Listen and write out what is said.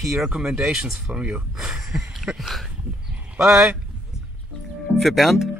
Recommendations from you. Bye! Für Bernd.